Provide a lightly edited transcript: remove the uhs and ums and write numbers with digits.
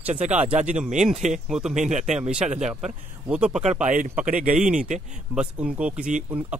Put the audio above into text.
चंद्रशेखर आजाद जी जो मेन थे, वो तो मेन रहते हैं हमेशा जगह पर, वो तो पकड़े गए ही नहीं थे। बस उनको किसी उन।